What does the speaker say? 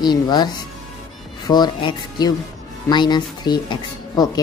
Inverse 4x cube minus 3x. Okay.